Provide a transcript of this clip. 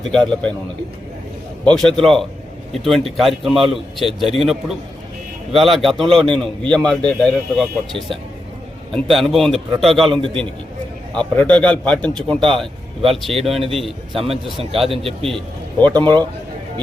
అధికారులపైన ఉన్నది. భవిష్యత్తులో ఇటువంటి కార్యక్రమాలు జరిగినప్పుడు, ఇవాళ గతంలో నేను VMRDA డైరెక్టర్గా కూడా చేశాను. అంత అనుభవం ఉంది, ప్రోటోకాల్ ఉంది దీనికి. ఆ ప్రోటోకాల్ పాటించకుండా ఇవాళ చేయడం అనేది సమంజసం కాదని చెప్పి కూటమిలో.